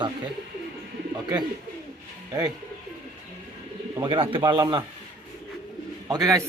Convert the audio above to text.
ওকে ওকে, এই তোমাকে রাখতে পারলাম না। Okay guys.